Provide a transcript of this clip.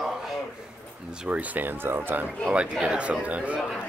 This is where he stands all the time. I like to get it sometime.